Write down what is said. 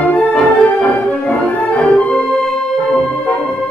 (no speech)